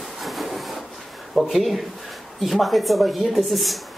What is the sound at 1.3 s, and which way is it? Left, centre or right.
Speech, centre.